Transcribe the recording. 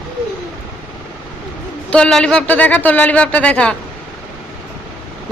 তোর ললিপপটা দেখা, তোর ললিপপটা দেখা।